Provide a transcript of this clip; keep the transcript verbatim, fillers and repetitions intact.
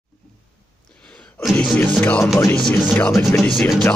Odysseus, come, Odysseus, come, jetzt bin ich hier da.